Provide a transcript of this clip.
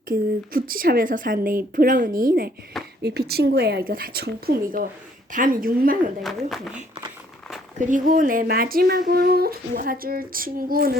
그 굿즈샵에서 산 네, 브라우니 네, 미피 친구예요. 이거 다 정품 이거 다음에 6만 원 돼요. 네. 그리고 네, 마지막으로 도와줄 친구는.